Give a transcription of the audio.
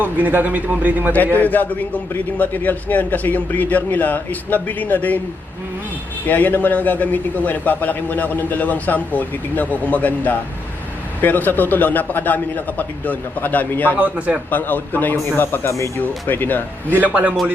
Ginagagamitin mong breeding materials. Ito yung gagawin kong breeding materials ngayon kasi yung breeder nila is nabili na din. Kaya yan naman ang gagamitin ko ngayon. Nagpapalaki muna ako ng dalawang sample, titignan ko kung maganda. Pero sa totoo lang, napakadami nilang kapatid doon. Napakadami niyan. Pang-out na, sir. Pang-out ko na yung iba pagka medyo pwede na. Hindi lang pala molly.